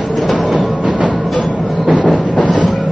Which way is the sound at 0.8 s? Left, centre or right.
Right.